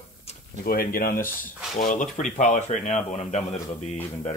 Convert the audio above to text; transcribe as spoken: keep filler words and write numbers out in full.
I'm gonna go ahead and get on this oil. It looks pretty polished right now, but when I'm done with it, it'll be even better.